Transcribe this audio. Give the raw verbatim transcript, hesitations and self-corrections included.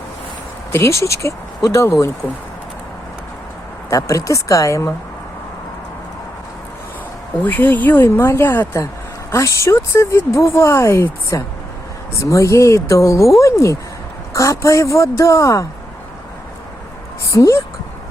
Трішечки у долоньку. Та притискаємо. Ой-ой-ой, малята, а що це відбувається? З моєї долоні капає вода. Сніг.